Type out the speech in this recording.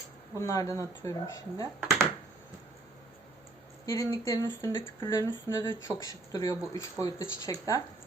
Bunlardan atıyorum şimdi. Gelinliklerin üstünde, küpürlerin üstünde de çok şık duruyor bu üç boyutlu çiçekler.